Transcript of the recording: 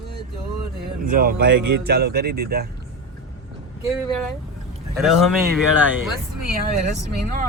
જો ભાઈ ગીત ચાલુ કરી દીધા. કેવી વેળાએ? રહમી વેળાએ. રશ્મિ આવે, રશ્મિ નો.